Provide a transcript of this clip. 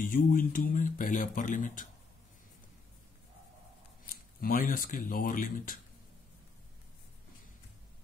U into में पहले upper limit minus के लोअर लिमिट।